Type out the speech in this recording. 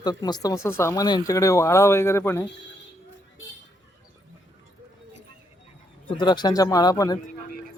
तर मस्त मस्त सामान आहे यांच्याकडे, वाळा वगैरे पण आहे, रुद्राक्षांच्या माळा पण आहेत.